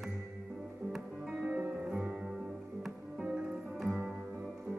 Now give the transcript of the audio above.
(no speech)